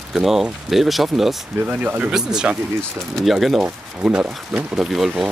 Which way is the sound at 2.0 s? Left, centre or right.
Centre.